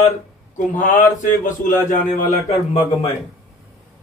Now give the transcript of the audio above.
कुम्हार से वसूला जाने वाला कर मगमय।